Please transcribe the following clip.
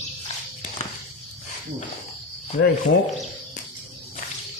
ได้หก